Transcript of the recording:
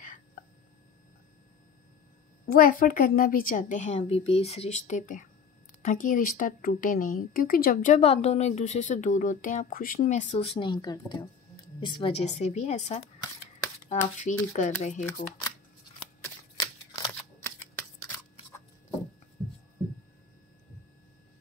वो एफर्ट करना भी चाहते हैं अभी भी इस रिश्ते पे, ताकि ये रिश्ता टूटे नहीं, क्योंकि जब जब आप दोनों एक दूसरे से दूर होते हैं आप खुश महसूस नहीं करते हो, इस वजह से भी ऐसा आप फील कर रहे हो।